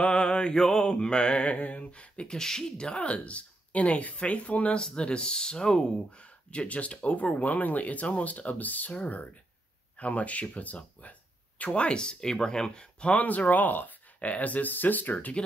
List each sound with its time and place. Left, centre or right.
0.0 s mantra: left
4.7 s speech: centre
6.0 s speech: left
13.1 s speech: left
15.1 s mantra: left